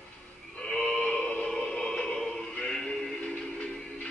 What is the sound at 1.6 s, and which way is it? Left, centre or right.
Music, centre.